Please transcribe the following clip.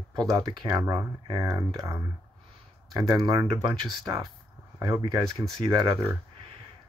Pulled out the camera and then learned a bunch of stuff. I hope you guys can see that other.